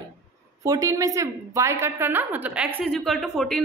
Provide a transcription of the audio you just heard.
14 में से y cut करना मतलब x is equal to 14।